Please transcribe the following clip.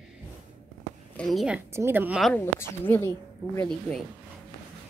And yeah, to me the model looks really, really great.